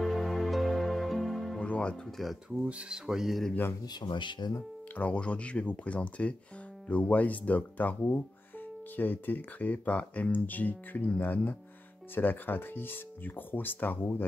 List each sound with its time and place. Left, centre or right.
0.0 s music: centre
1.6 s music: centre
2.0 s speech: centre
2.6 s speech: right
3.1 s speech: centre
4.9 s speech: left